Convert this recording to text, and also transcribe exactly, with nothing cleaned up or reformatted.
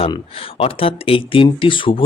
অর্থাৎ এই তিনটি শুভ।